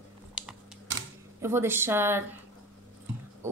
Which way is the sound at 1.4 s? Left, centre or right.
Centre.